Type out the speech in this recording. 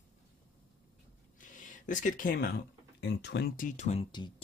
This kit came out in 2022.